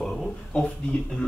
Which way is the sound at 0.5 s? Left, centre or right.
Left.